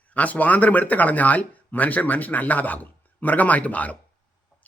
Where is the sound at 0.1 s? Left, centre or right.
Left.